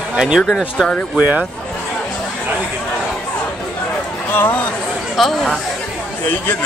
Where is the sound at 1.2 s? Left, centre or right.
Right.